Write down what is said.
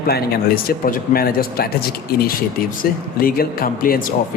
Planning analyst, project manager, strategic initiatives, legal compliance officer.